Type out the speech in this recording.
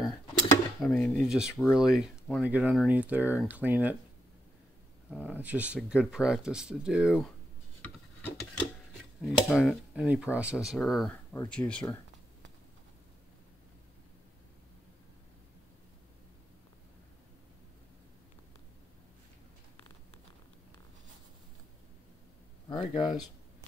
I mean, you just really want to get underneath there and clean it. It's just a good practice to do. Anytime, any processor or juicer. All right, guys.